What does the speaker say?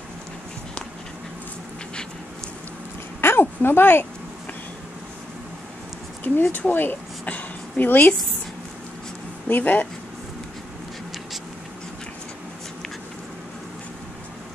Ow! No bite. Give me the toy. Release. Leave it.